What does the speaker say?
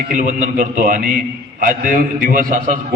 देखील वंदन करतो आणि हा दिवस असाच.